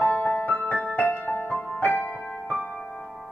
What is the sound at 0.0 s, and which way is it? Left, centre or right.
Music, left.